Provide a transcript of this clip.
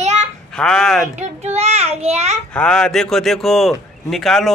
हाँ आ गया। हाँ देखो देखो, निकालो।